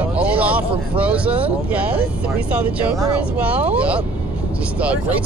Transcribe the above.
Olaf from Frozen. Yes, we saw the Joker as well. Yep. Just great.